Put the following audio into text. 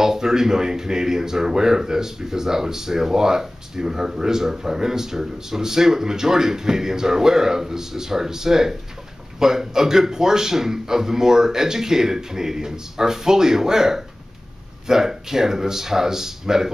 All 30 million Canadians are aware of this, because that would say a lot. Stephen Harper is our Prime Minister. So to say what the majority of Canadians are aware of is hard to say. But a good portion of the more educated Canadians are fully aware that cannabis has medical